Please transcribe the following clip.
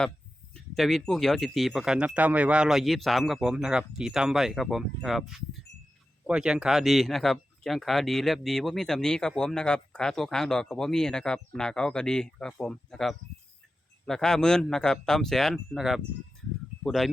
แต่วิทย์ผู้เขียวสิตีประกันนับตั้มไว้ว่า123ครับผมนะครับตีตั้มไว้ครับผมนะครับ กล้วยแข้งขาดีนะครับแข้งขาดีเล็บดีบ่มีตำหนิครับผมนะครับขาตัวหางดอกก็บ่มีนะครับหน้าเขาก็ดีครับผมนะครับ ราคาหมื่นนะครับตามแสนนะครับ ผู้ใด